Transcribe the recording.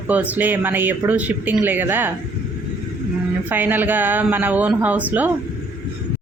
కోచ్లే, మన ఎప్పుడు షిఫ్టింగ్లే కదా. ఫైనల్గా మన ఓన్ హౌస్లో.